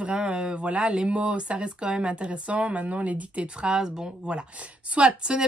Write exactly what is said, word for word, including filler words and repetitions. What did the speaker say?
Hein, euh, voilà, les mots, ça reste quand même intéressant. Maintenant, les dictées de phrases, bon, voilà. Soit, ce n'est